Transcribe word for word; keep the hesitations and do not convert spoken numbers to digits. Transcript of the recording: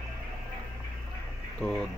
तो।